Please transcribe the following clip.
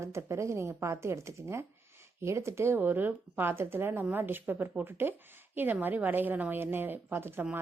பிறகு நீங்கள் பார்த்து எடுத்துக்கோங்க. எடுத்துட்டு ஒரு பாத்திரத்தில் நம்ம டிஷ் பேப்பர் போட்டுட்டு இதை மாதிரி வடைகளை நம்ம எண்ணெய் பாத்திரத்தில்.